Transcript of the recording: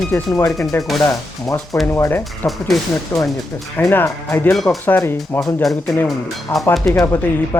చేసిన వాడికంటే కూడా మోసపోయిన వాడే తప్పు చేసినట్టు అని చెప్పేసి. అయినా 5 ఏళ్ళకి ఒకసారి మోసం జరుగుతూనే ఉంది. ఆ పార్టీ కాకపోతే ఈ